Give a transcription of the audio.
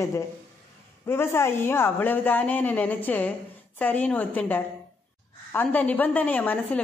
விவசாயியும் அவ்வளவுதானேன்னு நினைச்சு சரின்னு ஒத்துண்டார். அந்த நிபந்தனையை மனசுல